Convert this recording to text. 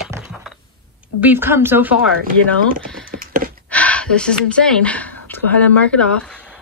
We've come so far, you know? This is insane. Let's go ahead and mark it off.